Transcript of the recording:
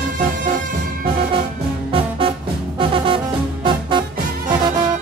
(no speech)